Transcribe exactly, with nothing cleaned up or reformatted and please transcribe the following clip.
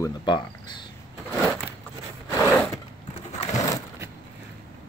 In the box.